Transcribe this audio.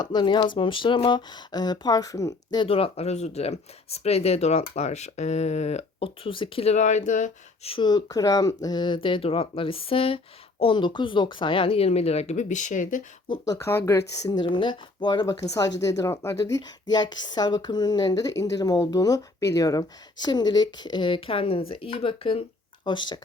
Adlarını yazmamışlar ama parfüm, deodorantlar, özür dilerim. Sprey deodorantlar 32 liraydı. Şu krem deodorantlar ise 19.90, yani 20 lira gibi bir şeydi. Mutlaka gratis indirimli. Bu arada bakın, sadece deodorantlarda değil, diğer kişisel bakım ürünlerinde de indirim olduğunu biliyorum. Şimdilik kendinize iyi bakın. Hoşça kalın.